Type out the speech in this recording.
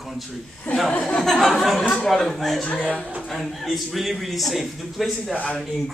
Country. Now, I'm from this part of Nigeria, and it's really, really safe. The places that are in